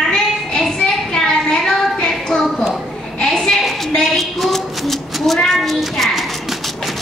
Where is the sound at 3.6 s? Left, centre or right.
Centre.